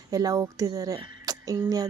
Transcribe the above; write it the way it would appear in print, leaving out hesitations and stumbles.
ಎಲ್ಲ ಹೋಗ್ತಿದ್ದಾರೆ. ಇನ್ನು.